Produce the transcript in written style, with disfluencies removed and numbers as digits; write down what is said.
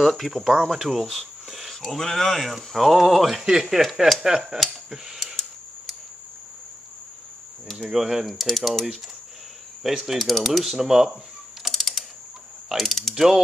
Let people borrow my tools. Older than I am. Oh, yeah. He's going to go ahead and take all these. Basically, he's going to loosen them up. I don't.